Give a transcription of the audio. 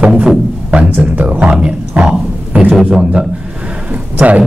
丰富完整的画面啊。也就是说，你在。